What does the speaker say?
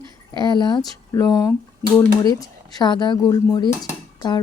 এলাচ, লং, গোলমরিচ, সাদা গোলমরিচ, তার।